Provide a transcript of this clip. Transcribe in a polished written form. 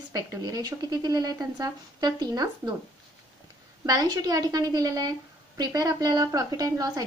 Respectively. Ratio किती दिलेला आहे त्यांचा? तर 3:2. बॅलन्स शीट या ठिकाणी दिलेलं आहे. प्रिपेअर आपल्याला profit and loss.